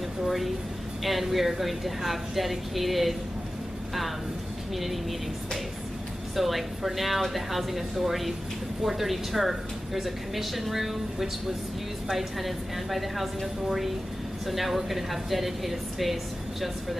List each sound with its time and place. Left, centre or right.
0.2 s a sound: centre
1.0 s speech: centre
4.7 s speech: centre
6.3 s speech: centre